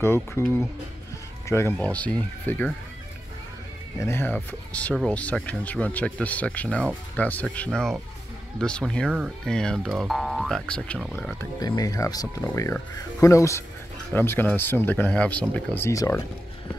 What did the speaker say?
Goku Dragon Ball Z figure. And they have several sections. We're going to check this section out, that section out, this one here, and the back section over there. I think they may have something over here. Who knows? But I'm just going to assume they're going to have some because these are